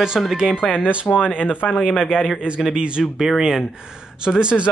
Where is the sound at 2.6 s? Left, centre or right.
Right.